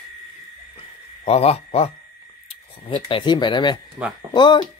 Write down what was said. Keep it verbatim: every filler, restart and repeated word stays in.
พอพอพอเฮ็ดไปซิมไปได้ไหม มา โอ้ย